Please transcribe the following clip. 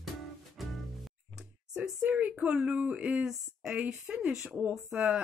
So Siri Kollu is a Finnish author.